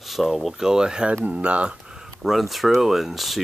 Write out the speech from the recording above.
So we'll go ahead and run through and see